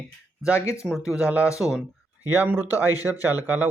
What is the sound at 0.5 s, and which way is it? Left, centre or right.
Speech, left.